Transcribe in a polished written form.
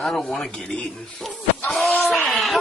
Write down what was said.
I don't want to get eaten.